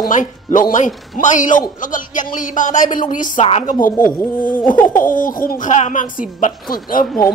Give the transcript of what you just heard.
ไหมลงไหมไม่ลงแล้วก็ยังรีมาได้เป็นลูกที่3ครับผมโอ้โห คุ้มค่ามาก10 บัตรฝึกครับผม